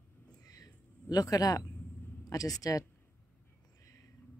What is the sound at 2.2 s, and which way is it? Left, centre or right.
Speech, left.